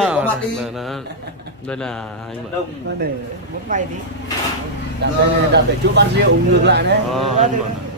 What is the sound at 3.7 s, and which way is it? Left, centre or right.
Speech, right.